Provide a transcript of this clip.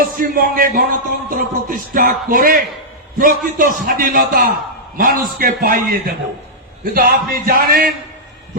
পশ্চিমবঙ্গে গণতন্ত্র প্রতিষ্ঠা করে প্রকৃত স্বাধীনতা মানুষকে পাইয়ে দেব। কিন্তু আপনি জানেন,